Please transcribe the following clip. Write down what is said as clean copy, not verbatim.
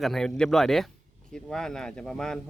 กันให้เรียบร้อยเด้ คิดว่าน่าจะประมาณ